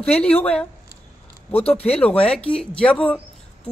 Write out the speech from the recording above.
Fail ही हो गया। वो तो फेल हो गया कि जब।